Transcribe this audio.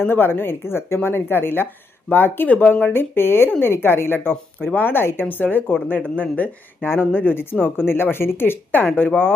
പറഞ്ഞു. എനിക്ക് സത്യം പറഞ്ഞാൽ എനിക്കറിയില്ല. ബാക്കി വിഭവങ്ങളുടെയും പേരൊന്നും എനിക്കറിയില്ല കേട്ടോ. ഒരുപാട് ഐറ്റംസുകൾ കൊടുന്നിടുന്നുണ്ട്. ഞാനൊന്നും രുചിച്ച് നോക്കുന്നില്ല. പക്ഷെ എനിക്ക് ഇഷ്ടമാണ് കേട്ടോ. ഒരുപാട്.